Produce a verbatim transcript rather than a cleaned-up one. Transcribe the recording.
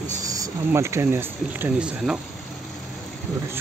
هما الكنيسة الكنيسة هنا.